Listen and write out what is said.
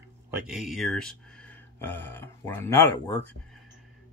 Like 8 years when I'm not at work.